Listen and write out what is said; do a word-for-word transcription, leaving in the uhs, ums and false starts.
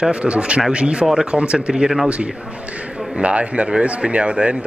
Also auf das schnelle Skifahren konzentrieren als hier? Nein, nervös bin ich auch dann.